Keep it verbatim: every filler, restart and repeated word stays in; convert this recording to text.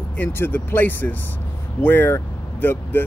Into the places where the, the,